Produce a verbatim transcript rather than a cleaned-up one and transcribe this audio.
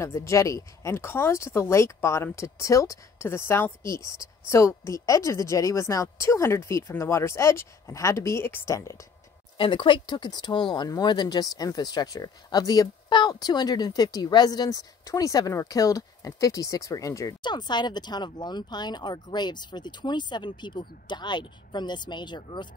Of the jetty and caused the lake bottom to tilt to the southeast. So the edge of the jetty was now two hundred feet from the water's edge and had to be extended. And the quake took its toll on more than just infrastructure. Of the about two hundred fifty residents, twenty-seven were killed and fifty-six were injured. Outside of the town of Lone Pine are graves for the twenty-seven people who died from this major earthquake.